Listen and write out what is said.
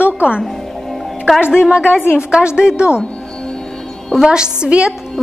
Докон, в каждый магазин, в каждый дом. Ваш свет.